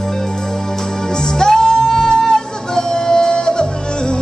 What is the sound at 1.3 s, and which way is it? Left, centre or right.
Music, centre.